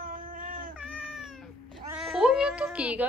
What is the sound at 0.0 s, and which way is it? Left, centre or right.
Baby cry, right.